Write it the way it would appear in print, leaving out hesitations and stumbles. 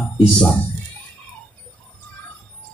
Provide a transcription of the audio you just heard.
Islam.